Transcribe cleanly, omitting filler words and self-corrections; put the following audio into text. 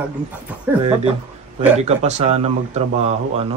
Pwede ka pa sana magtrabaho, ano?